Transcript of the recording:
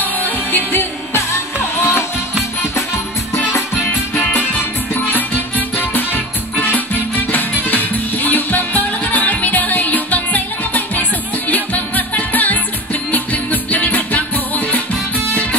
คิดถึงบางโพ อยู่บางโพแล้วก็นอนไม่ได้อยู่บางไทรแล้วก็ไม่มีสุขอยู่บางพัดพัดพาสุขมันหงิกมันงุดและไม่เหมือนบางโพ